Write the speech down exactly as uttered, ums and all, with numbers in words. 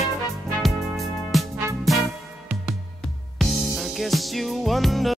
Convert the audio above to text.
I guess you wonder.